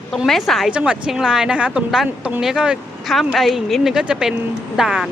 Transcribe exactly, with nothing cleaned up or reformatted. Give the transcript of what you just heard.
ตรงแม่สายจังหวัดเชียงรายนะคะ ตรงด้านตรงนี้ก็ข้ามไปอีกนิดนึงก็จะเป็นด่าน